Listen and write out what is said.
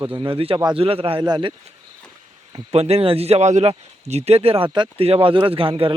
नदीच्या बाजूलाच राहायला आलेत, पण ते नदीच्या बाजूला जिथे ते राहतात त्याच्या बाजूलाच घाण करायला.